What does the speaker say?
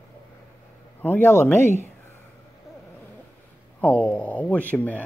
Don't yell at me. Oh, what's your matter?